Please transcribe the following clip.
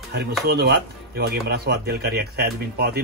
හරිම සුවඳවත්, ඒ වගේම රසවත් දෙල් කරියක් සෑදෙමින් පවතිනවා.